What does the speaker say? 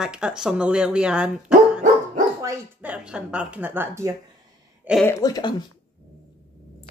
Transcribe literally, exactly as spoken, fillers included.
At some of Lilianne and Clyde. There's him barking at that deer. Uh, look at him.